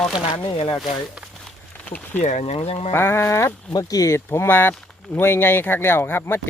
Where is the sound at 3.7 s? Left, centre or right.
Left.